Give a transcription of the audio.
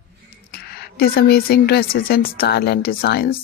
These amazing dresses and style and designs.